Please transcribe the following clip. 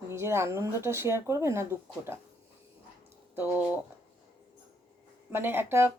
নিজের আনন্দটা শেয়ার করবে না দুঃখটা? তো মানে একটা।